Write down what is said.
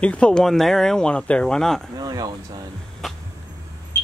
You can put one there and one up there. Why not? We only got one sign.